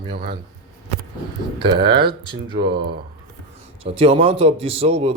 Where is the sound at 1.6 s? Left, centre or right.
Right.